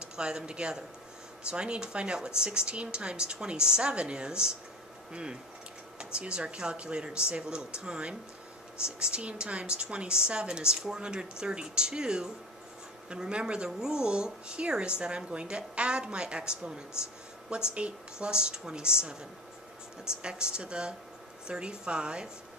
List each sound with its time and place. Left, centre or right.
0.1 s a woman's voice: centre
20.2 s a woman's voice: centre